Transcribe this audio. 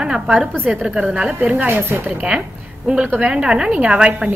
நான் பருப்பு சேர்த்துருக்கிறதுனால பெருங்காயம் சேர்த்துருக்கேன். உங்களுக்கு வேண்டான்னா நீங்கள் அவாய்ட் பண்ணி.